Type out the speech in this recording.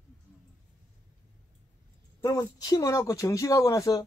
그러면 심어놓고 정식하고 나서.